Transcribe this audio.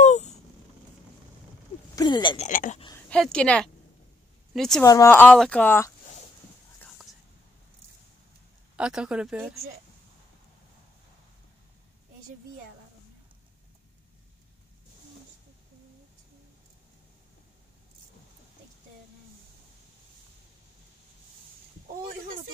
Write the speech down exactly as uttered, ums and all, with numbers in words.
Hetkinen. Nyt se varmaan alkaa. Alkaako se? Alkaako ne pyörä? Eikö se... Ei se vielä on. Oh, ihana.